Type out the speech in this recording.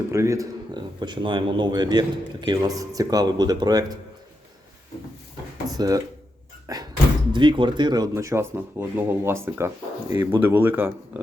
Привіт! Починаємо новий об'єкт. Такий у нас цікавий буде проект. Це дві квартири одночасно у одного власника. І буде велика.